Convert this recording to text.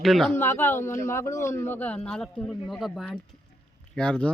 ಇಲ್ಲ. ಒಂದು ಮಗ, ಒಂದು ಮಗಳು, ಒಂದು ಮಗ, 4 ತಿಂಗಳ ಮಗ ಬಾಣ್ತಿ. ಯಾರ್ದು?